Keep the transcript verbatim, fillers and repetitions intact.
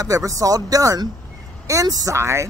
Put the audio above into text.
I've ever saw done inside.